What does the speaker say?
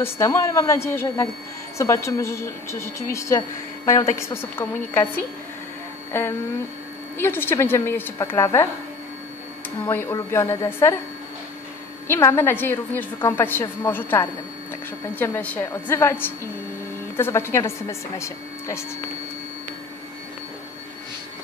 Systemu, ale mam nadzieję, że jednak zobaczymy, czy rzeczywiście mają taki sposób komunikacji. I oczywiście będziemy jeść baklawę, mój ulubiony deser. I mamy nadzieję również wykąpać się w Morzu Czarnym. Także będziemy się odzywać i do zobaczenia w następnym SMS-ie. Cześć!